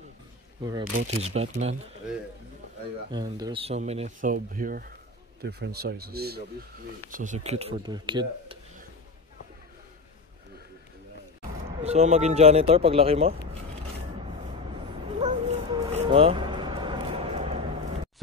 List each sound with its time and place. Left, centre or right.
1.2 s speech: centre
3.1 s speech: centre
11.8 s speech: right
15.1 s cat: right